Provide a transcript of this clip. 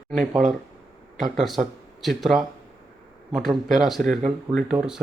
ஒருங்கிணைப்பாளர் டாக்டர் சித்ரா மற்றும் பேராசிரியர்கள் உள்ளிட்டோர்.